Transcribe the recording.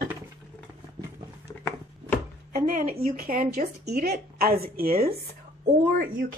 And then you can just eat it as is, or you